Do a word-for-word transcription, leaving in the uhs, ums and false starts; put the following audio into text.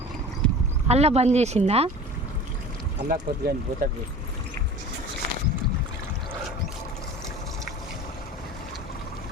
అల్ల బంద్ చేసిందా? అలా కొద్దిగా పోతాడు.